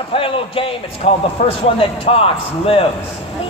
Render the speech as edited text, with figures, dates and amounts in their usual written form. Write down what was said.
Play a little game. It's called The First One That Talks Lives.